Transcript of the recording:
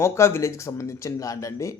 మోకా విలేజ్కి సంబంధించిన ల్యాండ్ అండి.